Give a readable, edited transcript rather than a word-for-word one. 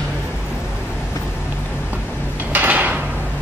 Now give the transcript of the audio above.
(no speech)